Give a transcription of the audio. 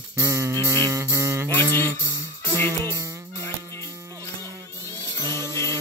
挂机，启动，开机，报告。